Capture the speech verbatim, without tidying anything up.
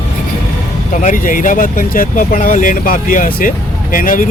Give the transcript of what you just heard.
તમારી ઝહીરાબાદ પંચાયતમાં પણ આવા લેન્ડ માફિયા હશે, એના વિરુદ્ધ.